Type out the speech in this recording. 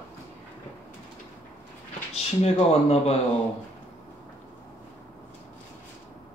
치매가 왔나 봐요.